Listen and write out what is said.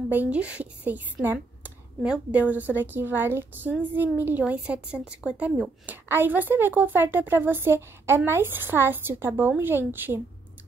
Bem difíceis, né? Meu Deus, essa daqui vale 15 milhões 750 mil. Aí você vê que a oferta pra você é mais fácil, tá bom, gente?